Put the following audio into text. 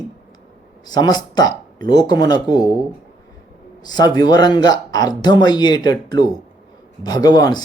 సమస్త లోకమునకు సవివరంగా అర్థమయ్యేటట్లు భగవాన్.